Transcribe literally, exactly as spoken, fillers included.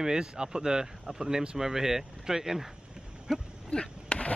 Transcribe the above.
Is I'll put the I'll put the name somewhere over here. Straight in.